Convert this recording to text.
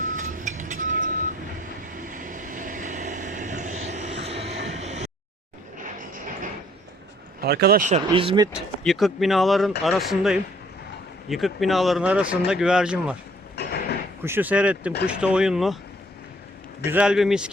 Arkadaşlar, İzmit yıkık binaların arasındayım. Yıkık binaların arasında güvercin var. Kuşu seyrettim. Kuş da oyunlu. Güzel bir miskin.